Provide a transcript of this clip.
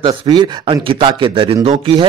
तस्वीर अंकिता के दरिंदों की है।